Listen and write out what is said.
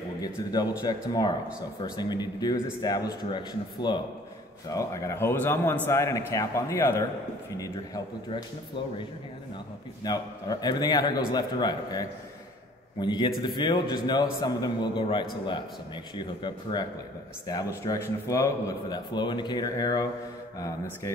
We'll get to the double check tomorrow. So first thing we need to do is establish direction of flow. So I got a hose on one side and a cap on the other. If you need your help with direction of flow, raise your hand and I'll help you. Now, everything out here goes left to right, okay? When you get to the field, just know some of them will go right to left, so make sure you hook up correctly. But establish direction of flow, look for that flow indicator arrow. In this case,